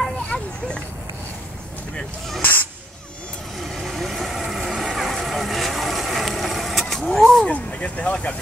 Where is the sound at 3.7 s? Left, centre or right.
Centre.